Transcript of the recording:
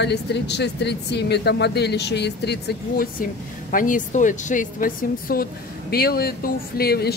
36-37, эта модель еще есть 38, они стоят 6800. Белые туфли.